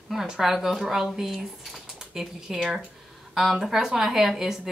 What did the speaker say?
I'm gonna try to go through all of these if you care. The first one I have is